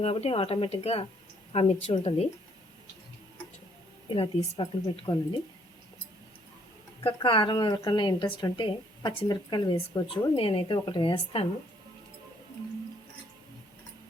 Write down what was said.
కాబట్టి ఆటోమేటిక్గా ఆ మిర్చి ఉంటుంది. ఇలా తీసి పక్కన పెట్టుకోవాలండి. ఇంకా కారం ఎవరికైనా ఇంట్రెస్ట్ ఉంటే పచ్చిమిరపకాయలు వేసుకోవచ్చు. నేనైతే ఒకటి వేస్తాను.